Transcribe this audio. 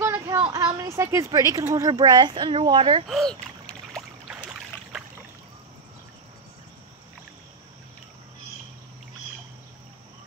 Gonna count how many seconds Brittany can hold her breath underwater.